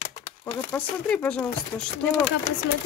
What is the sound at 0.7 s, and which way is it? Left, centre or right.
Speech, centre.